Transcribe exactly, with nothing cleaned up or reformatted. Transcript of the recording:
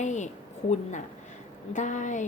คุณน่ะ ได้